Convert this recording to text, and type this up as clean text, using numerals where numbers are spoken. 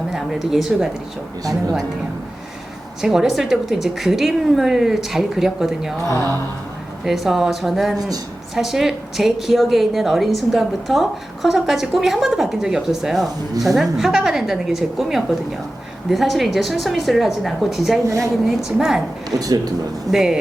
아무래도 예술가들이 좀 많은 것 같아요. 제가 어렸을 때부터 이제 그림을 잘 그렸거든요. 그래서 저는 사실 제 기억에 있는 어린 순간부터 커서까지 꿈이 한 번도 바뀐 적이 없었어요. 저는 화가가 된다는 게 제 꿈이었거든요. 근데 사실은 이제 순수미술을 하진 않고 디자인을 하기는 했지만 어찌됐든 네.